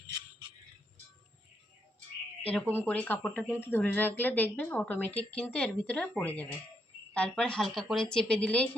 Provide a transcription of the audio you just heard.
এরকম করে কাপড়টা কিন্তু ধরে রাখলে দেখবেন অটোমেটিক কিন্তু এর ভিতরে পড়ে যাবে। তারপরে হালকা করে চেপে দিলেই।